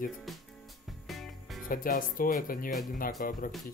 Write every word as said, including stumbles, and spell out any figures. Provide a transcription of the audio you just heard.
Хотя стоят они одинаково практически.